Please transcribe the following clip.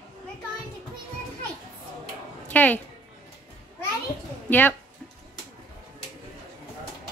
We're going to Cleveland Heights. Okay. Ready? Yep.